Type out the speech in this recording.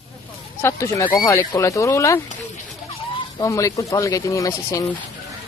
Sattusime kohalikule turule. Loomulikult valgeid inimesi siin.